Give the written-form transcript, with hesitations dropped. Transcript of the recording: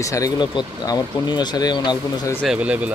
শাড়িগুলো আমার পূর্ণিমা শাড়ি এবং আলপনা শাড়ি অ্যাভেলেবেল।